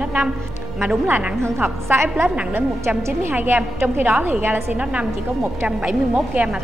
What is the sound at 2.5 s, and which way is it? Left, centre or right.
Speech, right.